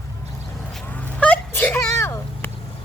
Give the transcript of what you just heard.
เฮ้ยเจ้า